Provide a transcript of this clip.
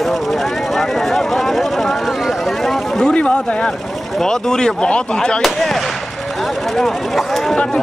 दूरी बहुत है यार, बहुत दूरी है, बहुत ऊंचाई।